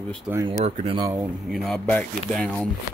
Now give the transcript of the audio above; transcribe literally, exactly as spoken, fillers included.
This thing working and all, and, you know, I backed it down.